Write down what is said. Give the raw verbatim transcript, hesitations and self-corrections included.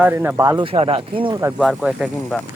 আরে না, বালু সারা কিনুন লাগবো, আর কয়েকটা কিনবা।